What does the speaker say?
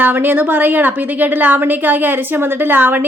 ലാവണ്യ എന്ന് പറയുകയാണ്. അപ്പൊ ഇത് കേട്ട് ലാവണ്യക്കാകെ അരിശം വന്നിട്ട് ലാവണ്യ